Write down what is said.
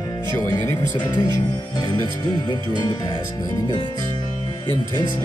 Showing any precipitation and its movement during the past 90 minutes. Intensity.